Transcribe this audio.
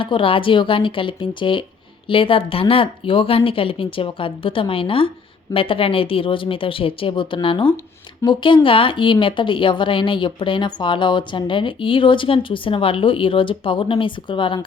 నాకు రాజయోగాన్ని కల్పించే లేదా ధన యోగాన్ని కల్పించే ఒక అద్భుతమైన మెథడ్ అనేది ఈరోజు మీతో షేర్ చేయబోతున్నాను. ముఖ్యంగా ఈ మెథడ్ ఎవరైనా ఎప్పుడైనా ఫాలో అవ్వచ్చండి. ఈ రోజు కానీ చూసిన వాళ్ళు, ఈరోజు పౌర్ణమి శుక్రవారం.